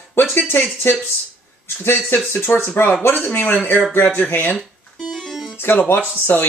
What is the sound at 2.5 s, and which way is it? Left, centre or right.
Speech, left.